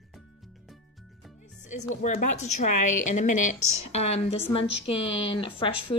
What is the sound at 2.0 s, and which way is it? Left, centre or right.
A woman's voice, left.